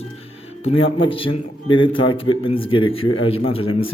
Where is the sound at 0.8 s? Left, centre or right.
Left.